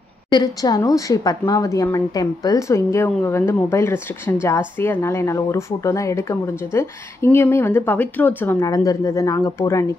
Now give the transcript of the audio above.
திருச்சானூர் ஸ்ரீ பத்மாவதி அம்மன் temple. So இங்கே உங்க வந்து மொபைல் ரெஸ்ட்ரிக்ஷன் ஜாஸ்தி, அதனால் என்னால் ஒரு ஃபோட்டோ தான் எடுக்க முடிஞ்சது. இங்கேயுமே வந்து பவித்ரோத்சவம் நடந்திருந்தது நாங்கள் போகிற அன்னைக்கு.